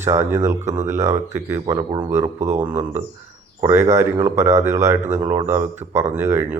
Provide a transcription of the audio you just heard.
ചാഞ്ഞ് നിൽക്കുന്നതിൽ ആ വ്യക്തിക്ക് പലപ്പോഴും വെറുപ്പ് തോന്നുന്നുണ്ട്. കുറേ കാര്യങ്ങൾ പരാതികളായിട്ട് നിങ്ങളോട് ആ വ്യക്തി പറഞ്ഞു കഴിഞ്ഞു.